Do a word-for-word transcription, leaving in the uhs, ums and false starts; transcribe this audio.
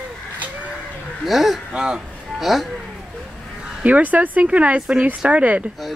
Yeah? Ah. Huh? You were so synchronized when you started.